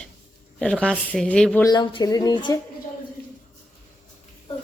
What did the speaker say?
আসছে, এই বললাম ছেলে নিয়েছে।